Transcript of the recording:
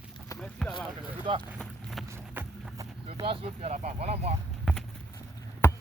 Merci là-bas. C'est toi. C'est toi celui qui est là-bas. Voilà moi.